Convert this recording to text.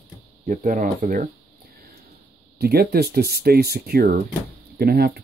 Get that off of there. To get this to stay secure, you're going to have to